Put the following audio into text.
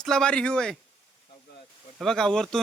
कसला भारी व्ह्यू आहे. हे बघा वरतून.